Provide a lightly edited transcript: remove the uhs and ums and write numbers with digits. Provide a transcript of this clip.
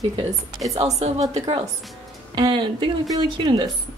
Because it's also about the girls. And they look really cute in this.